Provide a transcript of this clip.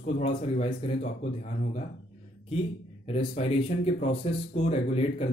उसको थोड़ा सा रिवाइज करें तो आपको ध्यान होगा कि रेस्पिरेशन के प्रोसेस को रेगुलेट।